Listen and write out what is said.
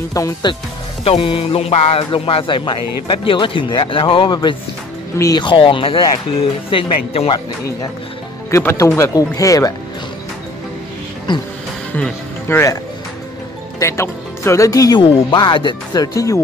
ตรงตึกตรงโรงพยาบาลสายไหมแป๊บเดียวก็ถึงแล้วนะเพราะว่ามันเป็น มีคลองนะนั่นแหละคือเส้นแบ่งจังหวัดนั่นเองนะ คือปทุมกับกรุงเทพอะ นั่นแหละ แต่ตรงส่วนเรื่องที่อยู่บ้านเนี่ยส่วนที่อยู่